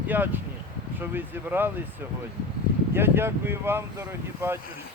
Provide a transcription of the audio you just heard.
Вдячні, що ви зібрались сьогодні. Я дякую вам, дорогі батюшки.